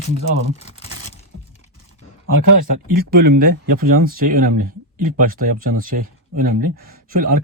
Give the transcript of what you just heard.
Şimdi alalım. Arkadaşlar, ilk bölümde yapacağınız şey önemli. İlk başta yapacağınız şey önemli. Şöyle.